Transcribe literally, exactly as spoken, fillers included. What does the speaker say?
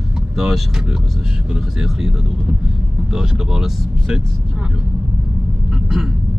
Da ist ein bisschen blöd, es ist gerade ein bisschen klein da durch. Und da ist, glaube ich, alles besetzt. Ah. Ja.